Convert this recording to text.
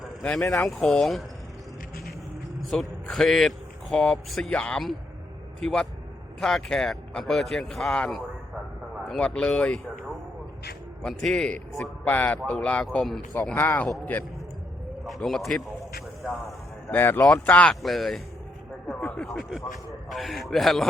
ในแม่น้ำโขง สุดเขตขอบสยาม ที่วัดท่าแขกอำเภอเชียงคาน จังหวัดเลย วันที่ 18 ตุลาคม 2567 ดวงอาทิตย์ แดดร้อนจากเลย แดดร้อน